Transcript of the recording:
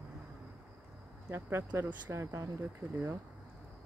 Yapraklar uçlardan dökülüyor.